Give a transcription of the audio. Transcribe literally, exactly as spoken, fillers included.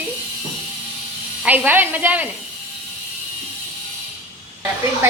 આઈ ભાવે ને, મજા આવે ને? પ્રીતભાઈ.